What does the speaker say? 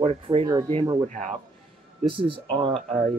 What a creator or gamer would have. This is a